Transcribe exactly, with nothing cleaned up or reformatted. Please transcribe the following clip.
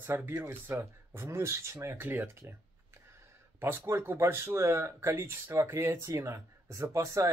Сорбируется в мышечные клетки. Поскольку большое количество креатина запасается